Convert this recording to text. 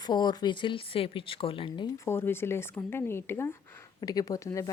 4 whistles వేయించుకోవాలండి. 4 whistle వేసుకుంటే నీట్గా ఉడికిపోతుంది.